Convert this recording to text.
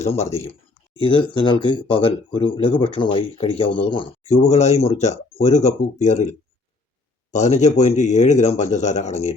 വർദ്ധിക്കും. ഇത് നിങ്ങൾക്ക് പകൽ ഒരു ലഘുഭക്ഷണമായി കഴിക്കാവുന്നതുമാണ്. ക്യൂബുകളായി മുറിച്ച ഒരു കപ്പ് പിയറിൽ 15.7 ഗ്രാം പഞ്ചസാര അടങ്ങിയിട്ടുണ്ട്.